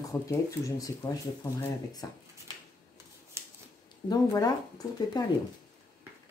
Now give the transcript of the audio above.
Croquette ou je ne sais quoi, je le prendrai avec ça. Donc voilà pour Pépère Léon.